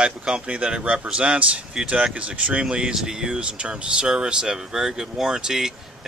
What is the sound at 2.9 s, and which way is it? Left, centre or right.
Speech, centre.